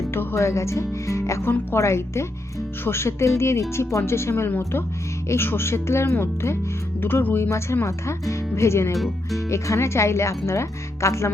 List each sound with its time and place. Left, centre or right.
0.1 s speech: left
7.5 s speech: left